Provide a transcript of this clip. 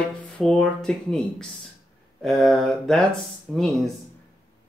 Four techniques. That means.